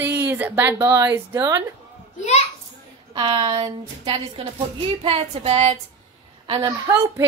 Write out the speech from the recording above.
These bad boys done. Yes. And Daddy's going to put you pair to bed. And I'm hoping.